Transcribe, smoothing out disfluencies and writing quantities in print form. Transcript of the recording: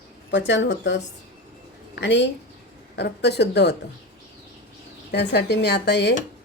पचन होतं आणि रक्त शुद्ध होतं. त्यासाठी मी आता हे.